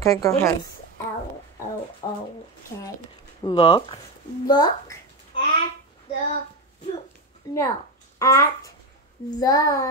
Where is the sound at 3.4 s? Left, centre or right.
Centre.